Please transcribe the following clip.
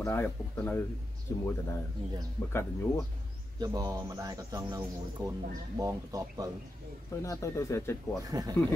ម្ដាយឪពុកទៅនៅជាមួយដដែល អញ្ចឹង បើកតញ្ញូ ចុះបើម្ដាយគាត់ចង់នៅមួយកូនបងបន្ទាប់ទៅ ទៅណាទៅទៅស្រែចិត្តគាត់។